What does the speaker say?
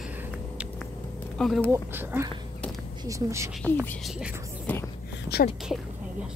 I'm gonna watch her. She's a mischievous little thing. Trying to kick me, yes.